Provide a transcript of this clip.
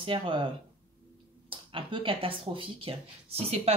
Un peu catastrophique. Si c'est pas